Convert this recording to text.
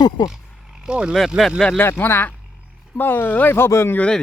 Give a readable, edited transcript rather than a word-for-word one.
โอ้ย เลิศ เลิศ เลิศ เลิศ หัวหน้า เบ้ย พอเบิ่งอยู่ได้